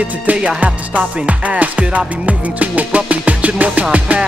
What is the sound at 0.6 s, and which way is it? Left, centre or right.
Music, right.